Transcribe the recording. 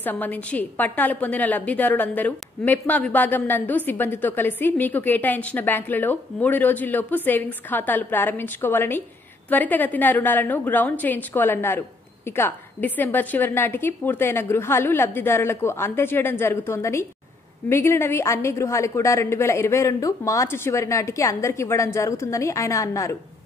సంబంధించి పట్టాలు పొందిన లబ్ధిదారులందరూ మెప్మా విభాగం నందు సిబ్బందితో కలిసి మీకు కేటాయించిన బ్యాంకులలో 3 రోజుల్లోపు సేవింగ్స్ ఖాతాలు ప్రారంభించుకోవాలని, త్వరితగతిన రుణాలను గ్రౌండ్ చేయించుకోవాలన్నారు. ఇక డిసెంబర్ చివరి నాటికి పూర్తయిన గృహాలు లబ్ధిదారులకు అందజేయడం జరుగుతోందని, మిగిలినవి అన్ని గృహాలు కూడా 2022 మార్చి చివరి నాటికి అందరికీ ఇవ్వడం జరుగుతుందని ఆయన అన్నారు.